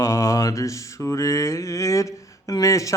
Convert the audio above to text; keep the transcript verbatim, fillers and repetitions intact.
সুরের নেশা।